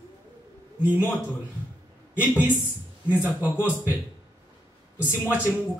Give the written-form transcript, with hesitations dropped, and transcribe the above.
Ni immortal. Hii piece inaweza kuwa gospel. Usimwache Mungu.